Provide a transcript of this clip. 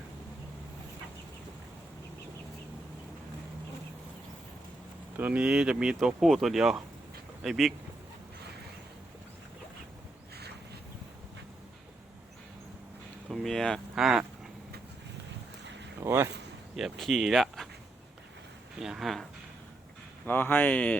ตัวนี้จะมีตัวผู้ตัวเดียว ไอ้บิ๊ก ตัวเมียห้า โอ้ยเหยียบขี้แล้ว เมียห้า เราให้